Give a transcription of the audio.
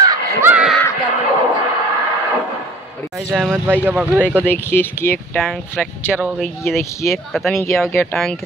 Guys Ahmad भाई के बकरे को देखिए, इसकी एक टांग फ्रैक्चर हो गई है, देखिए पता नहीं क्या हो गया टांग के।